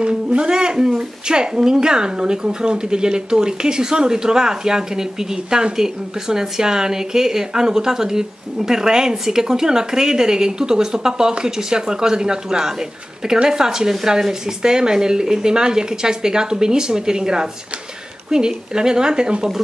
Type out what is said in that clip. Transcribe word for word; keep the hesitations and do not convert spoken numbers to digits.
Non è, c'è un inganno nei confronti degli elettori che si sono ritrovati anche nel P D, tante persone anziane che eh, hanno votato per Renzi, che continuano a credere che in tutto questo papocchio ci sia qualcosa di naturale, perché non è facile entrare nel sistema e, nel, e nei maglie che ci hai spiegato benissimo e ti ringrazio. Quindi la mia domanda è un po' brutta.